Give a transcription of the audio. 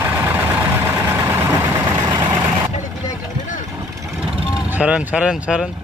সরেন সরেন সরেন।